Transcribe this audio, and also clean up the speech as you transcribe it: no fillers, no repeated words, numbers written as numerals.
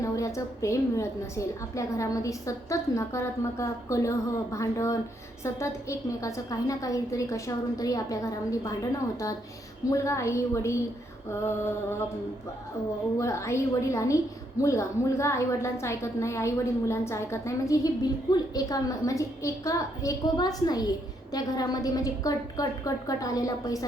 नवऱ्याचं प्रेम मिळत नसेल, आपल्या घरामध्ये सतत नकारात्मक कलह, भांडण, सतत एकमेकाचं काही ना काहीतरी कशावरून तरी आपल्या घरामध्ये भांडणं होतात. मुलगा आई वडील, आई वडील आणि मुलगा, मुलगा आईवडिलांचं ऐकत नाही, आई वडील मुलांचं ऐकत नाही. म्हणजे हे बिलकुल एका म्हणजे एका एकोबाच नाही आहे त्या घरामध्ये. म्हणजे cut cut cut cut आलेला पैसा.